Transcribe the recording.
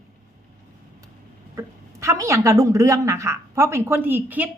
ทำอิหยังก็รุ่งเรืองนะคะ เพราะเป็นคนที่คิด